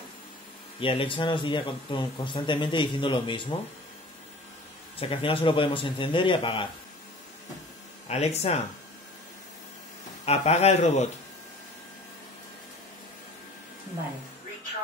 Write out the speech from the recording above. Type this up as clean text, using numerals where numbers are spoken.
Y Alexa nos diría constantemente diciendo lo mismo. O sea que al final solo podemos encender y apagar. Alexa, apaga el robot. Vale.